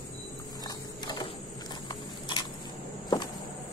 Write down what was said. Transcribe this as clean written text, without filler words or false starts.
(no speech)